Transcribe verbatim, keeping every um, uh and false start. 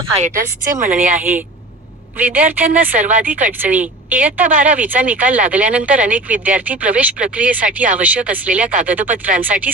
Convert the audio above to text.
फायटर्सचे म्हणणे आहे. विद्यार्थ्यांना सर्वाधिक अडचणी. इयत्ता बारावीचा निकाल लागल्यानंतर अनेक विद्यार्थी प्रवेश प्रक्रियेसाठी आवश्यक असलेल्या कागदपत्रांसाठी.